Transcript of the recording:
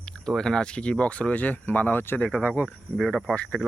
তো এখানে আজকে কী বক্স রয়েছে বাঁধা হচ্ছে, দেখতে থাকো ভিডিওটা ফার্স্ট থেকে।